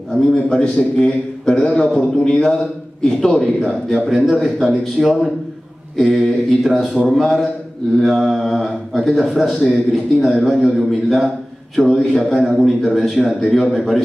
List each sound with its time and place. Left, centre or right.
0.1 s a man's voice: centre
12.4 s a man's voice: centre